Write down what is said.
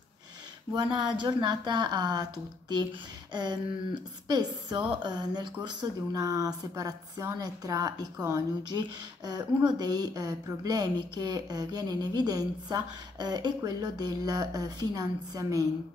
Buona giornata a tutti. Spesso nel corso di una separazione tra i coniugi uno dei problemi che viene in evidenza è quello del finanziamento.